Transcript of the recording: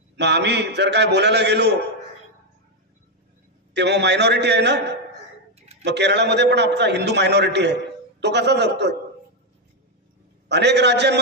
मग आम्ही जर काय बोलायला गेलो तेव्हा मायनॉरिटी आहे ना. मग केरळामध्ये पण आमचा हिंदू मायनॉरिटी आहे, तो कसा जगतोय? अनेक राज्यांमध्ये.